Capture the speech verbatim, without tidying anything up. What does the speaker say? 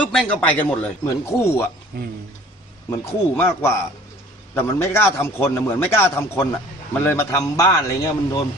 แม่งก็ไปกันหมดเลยเหมือนคู่อ่ะ เหมือนคู่มากกว่า แต่มันไม่กล้าทำคนนะเหมือนไม่กล้าทำคนอ่ะมันเลยมาทำบ้านอะไรเงี้ยมันโดน